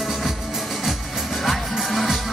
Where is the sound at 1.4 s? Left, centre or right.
Centre.